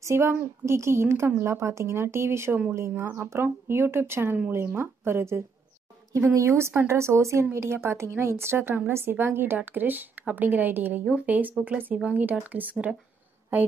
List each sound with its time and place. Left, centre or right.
0.0 s a woman's voice: right